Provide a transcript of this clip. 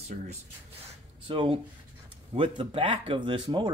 So with the back of this motor,